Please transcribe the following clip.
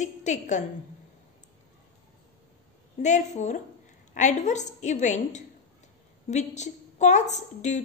Taken. Therefore, adverse event which caused due